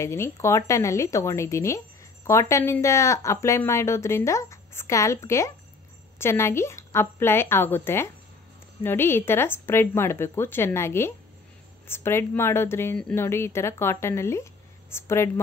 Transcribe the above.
ಇದ್ದೀನಿ. ಕಾಟನಲ್ಲಿ ತೊಗೊಂಡಿದ್ದೀನಿ. ಕಾಟನ್ನಿಂದ ಅಪ್ಲೈ ಮಾಡೋದ್ರಿಂದ ಸ್ಕ್ಯಾಲ್ಪ್ಗೆ ಚೆನ್ನಾಗಿ ಅಪ್ಲೈ ಆಗುತ್ತೆ. ನೋಡಿ, ಈ ಥರ ಸ್ಪ್ರೆಡ್ ಮಾಡಬೇಕು ಚೆನ್ನಾಗಿ. ಸ್ಪ್ರೆಡ್ ಮಾಡೋದ್ರಿಂದ ನೋಡಿ, ಈ ಥರ ಕಾಟನಲ್ಲಿ ಸ್ಪ್ರೆಡ್.